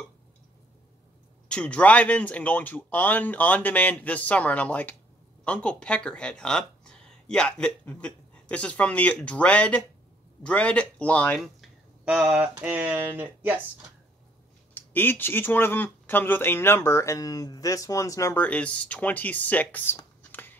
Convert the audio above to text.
To drive-ins and going to on-demand this summer, and I'm like, Uncle Peckerhead, huh? Yeah, this is from the Dread line, and yes, each one of them comes with a number, and this one's number is 26.